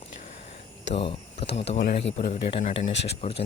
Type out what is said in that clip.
তো প্রথমত বলে রাখি, পুরো ভিডিওটা না টেনে শেষ পর্যন্ত।